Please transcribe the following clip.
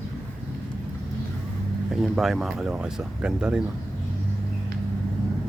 Ayun yung bahay, mga kalokals, oh. Ganda rin, oh.